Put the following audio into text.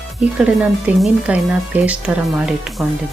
ಈ ಕಡೆ ನಾನು ತೆಂಗಿನಕಾಯಿನ ಪೇಸ್ಟ್ ಥರ ಮಾಡಿಟ್ಕೊಂಡಿದ್ದೆ.